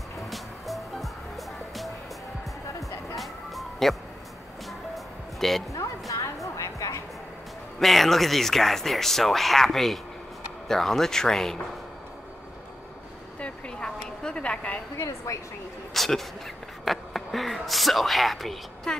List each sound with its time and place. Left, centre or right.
0.3 s music: centre
3.2 s music: centre
5.7 s music: left
7.8 s speech: centre
13.4 s a sound: centre
14.2 s a woman's voice: centre
15.3 s speech: left
15.9 s a sound: centre